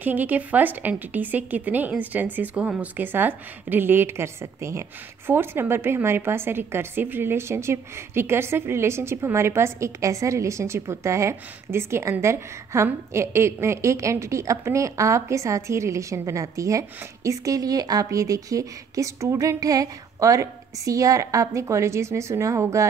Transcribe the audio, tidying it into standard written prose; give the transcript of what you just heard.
देखेंगे कि first entity से कितने इंस्टेंसेस को हम उसके साथ रिलेट कर सकते हैं। फोर्थ नंबर पे हमारे पास है recursive relationship. Recursive relationship हमारे पास एक ऐसा रिलेशनशिप होता है जिसके अंदर हम एक एंटिटी अपने आप के साथ ही रिलेशन बनाती है। इसके लिए आप ये देखिए कि स्टूडेंट है और CR आपने कॉलेजेस में सुना होगा।